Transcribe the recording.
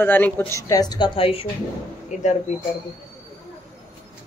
पता नहीं कुछ टेस्ट का था इशू, इधर भी इधर भी।